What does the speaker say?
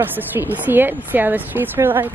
Across the street, you see it? You see how the streets are like?